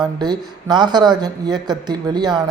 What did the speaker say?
ஆண்டு நாகராஜன் இயக்கத்தில் வெளியான.